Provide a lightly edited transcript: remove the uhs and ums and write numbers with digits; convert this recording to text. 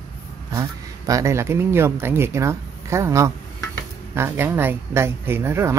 Đó. Và đây là cái miếng nhôm tản nhiệt cho nó khá là ngon. Đó, gắn đây, đây thì nó rất là mắc.